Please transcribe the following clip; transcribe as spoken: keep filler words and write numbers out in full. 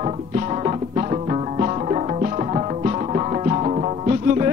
Dudume.